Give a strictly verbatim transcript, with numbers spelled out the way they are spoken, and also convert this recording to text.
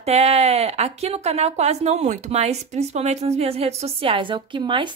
Até aqui no canal quase não muito, mas principalmente nas minhas redes sociais, é o que mais